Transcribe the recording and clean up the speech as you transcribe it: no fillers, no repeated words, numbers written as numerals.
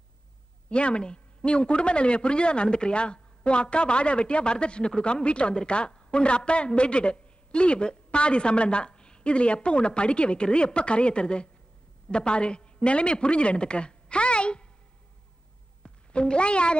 ஏன் அம்மணி, நீ உன் குடும்ப நிலைமையை புரிஞ்சுதான் நடந்துக்கிறியா? உன் அக்கா வாடா வெட்டியா வரதட்சணை கொடுக்காம வீட்டுல வந்திருக்கா. உன் அப்ப பெட் லீவு, பாதி சம்பளம் தான். இதுல எப்ப உன்னை படிக்க வைக்கிறது, எப்ப கரையத்துறது? இந்த பாரு, நிலைமையை புரிஞ்சு நடந்துக்க. ஹாய், இவங்கெல்லாம் யாரு?